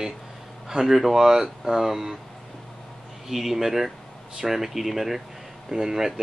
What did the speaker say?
100 watt heat emitter, ceramic heat emitter, and then right